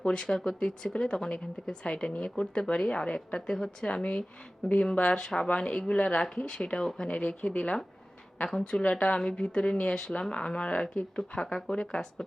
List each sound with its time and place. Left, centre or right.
0.0 s speech: centre
5.1 s speech: centre
5.4 s speech: left
6.2 s speech: centre; by 7.8 s left
8.5 s speech: centre